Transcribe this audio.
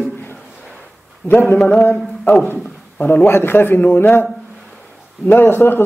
قبل ما أنام أوتر. أنا الواحد يخاف إنه ينام لا يستيقظ.